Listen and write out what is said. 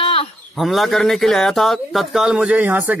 हमला करने के लिए आया था। तत्काल मुझे यहाँ से।